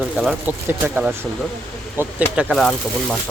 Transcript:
Colour, প্রত্যেকটা colour সুন্দর, প্রত্যেকটা কালার আনকমন। মাশাআল্লাহ।